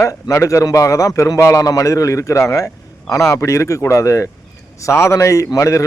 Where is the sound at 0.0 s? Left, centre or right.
Left.